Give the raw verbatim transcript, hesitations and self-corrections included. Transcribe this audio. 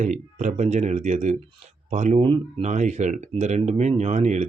பிரபஞ்சன் எழுதியது. பலூன், நாய்கள் இந்த ரெண்டுமே ஞானி எழுதி.